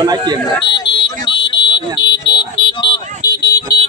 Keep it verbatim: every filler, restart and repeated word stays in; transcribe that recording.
Nói chuyện.